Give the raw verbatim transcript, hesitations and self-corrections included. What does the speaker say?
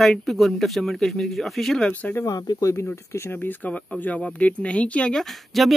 पे Government of Jammu and Kashmir की जो ऑफिशियल वेबसाइट है वहाँ पे कोई भी नोटिफिकेशन अभी इसका जो अपडेट नहीं किया गया। जब भी।